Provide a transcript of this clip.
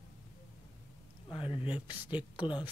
Or lipstick gloss.